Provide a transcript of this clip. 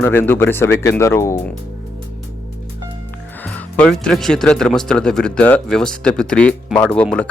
ಎಂದು ಭರಿಸಬೇಕೆಂದರು. ಪವಿತ್ರ ಕ್ಷೇತ್ರ ಧರ್ಮಸ್ಥಳದ ವಿರುದ್ಧ ವ್ಯವಸ್ಥಿತ ಪಿತೂರಿ ಮಾಡುವ ಮೂಲಕ.